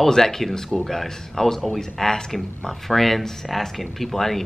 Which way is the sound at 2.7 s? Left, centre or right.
Centre.